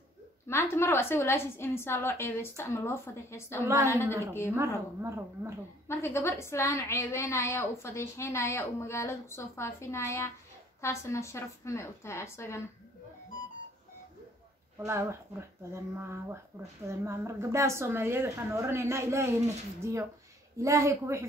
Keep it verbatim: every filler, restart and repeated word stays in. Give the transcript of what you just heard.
Maanta ma rabo asaga walaashiis in saa loo ceebeysto ama loo fadeexeysto ama banaanada la geeyo. Ma rabo, ma rabo, ma rabo. Marka gabar islaanu ceebeynaya, uu fadeexeynaya, uu magaalada kusoo faafinaya, taasna sharaf xumay u tahay asagana. Wallaahi wax qurux badan maaha, wax qurux badan maaha. Marka gabdhaha Soomaaliyeed waxaan oranaynaa Ilaahay na xifdiyo, Ilaahay kuwa.